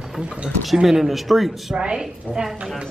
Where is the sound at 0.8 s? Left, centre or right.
Centre.